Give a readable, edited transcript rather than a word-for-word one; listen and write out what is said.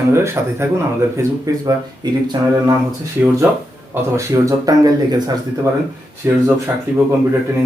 চ্যানেলের সাথে থাকুন। আমাদের ফেসবুক পেজ বা ইউটিউব চ্যানেলের নাম হচ্ছে শিওর জব, অথবা শিওর জব টাঙ্গাইল লিখে সার্চ দিতে পারেন। Sure job ষাটলিবো computer training.